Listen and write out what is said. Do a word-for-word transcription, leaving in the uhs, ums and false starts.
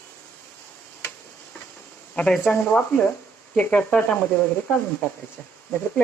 आता हे चांगलं वापलं की एका ताटामध्ये वगैरे काढून टाकायचं, नाहीतर.